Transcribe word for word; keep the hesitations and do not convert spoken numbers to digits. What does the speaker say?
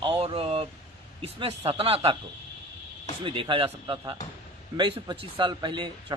और इसमें सतना तक इसमें देखा जा सकता था। मैं इसमें पच्चीस साल पहले।